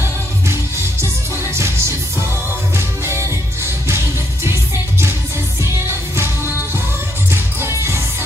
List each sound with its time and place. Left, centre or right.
1.5 s music: right
3.1 s music: right